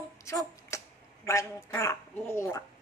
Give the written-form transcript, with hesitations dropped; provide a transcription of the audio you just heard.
ชุบ บังกะบัว